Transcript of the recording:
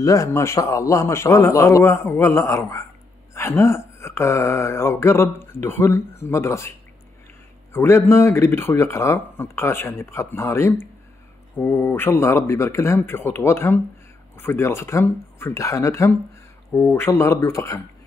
الله ما شاء الله ما شاء الله، ولا أروع ولا أروع. إحنا راهو قرب الدخول المدرسي، أولادنا قريب يدخلوا يقرا، ما بقاش يعني بقات نهارين، وان شاء الله ربي يبارك لهم في خطواتهم وفي دراستهم وفي امتحاناتهم، وان شاء الله ربي يوفقهم.